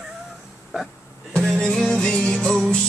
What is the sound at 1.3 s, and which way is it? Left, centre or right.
Music, centre.